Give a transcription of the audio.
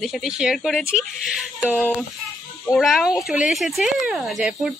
সাথে শেয়ার করেছি। তো ওরাও চলে এসেছে জয়পুর।